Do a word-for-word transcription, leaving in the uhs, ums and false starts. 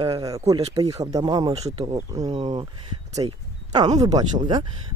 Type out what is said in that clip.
Коля ж поїхав до мами, що то м, цей. А, ну ви бачили, да?